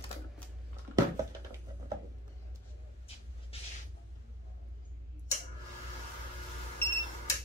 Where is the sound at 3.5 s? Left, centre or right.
Centre.